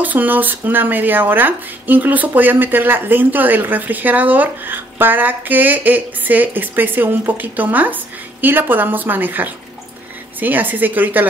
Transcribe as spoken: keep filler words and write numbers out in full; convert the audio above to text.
Unos, una media hora. Incluso podían meterla dentro del refrigerador para que eh, se espese un poquito más y la podamos manejar, ¿sí? Así es de que ahorita la